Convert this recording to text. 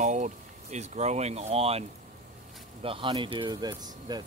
Mold is growing on the honeydew that's